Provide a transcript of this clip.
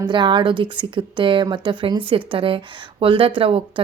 ಅಂದರೆ ಆಡೋದಿಕ್ಕೆ ಸಿಕ್ಕುತ್ತೆ, ಮತ್ತು ಫ್ರೆಂಡ್ಸ್ ಇರ್ತಾರೆ, ಹೊಲ್ದತ್ರ ಹೋಗ್ತಾರೆ.